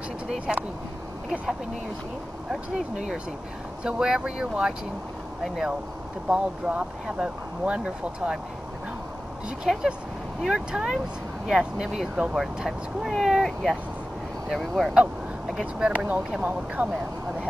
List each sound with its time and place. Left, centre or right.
0.5 s speech: centre
2.5 s speech: centre
6.2 s speech: centre
9.7 s speech: centre
15.6 s speech: centre